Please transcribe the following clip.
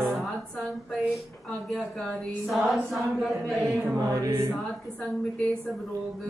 साध संग भए आज्ञाकारी। साध संगत भई हमारी। साध के संग मिटे सब रोग।